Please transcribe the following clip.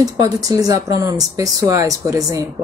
A gente pode utilizar pronomes pessoais, por exemplo.